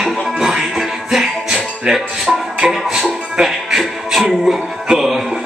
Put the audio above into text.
Mind that. Let's get back to the.